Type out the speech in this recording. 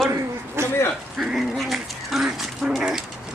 Come here.